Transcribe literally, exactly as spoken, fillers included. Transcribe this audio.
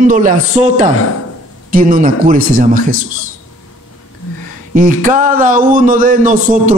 Le azota, tiene una cura y se llama Jesús. Y cada uno de nosotros.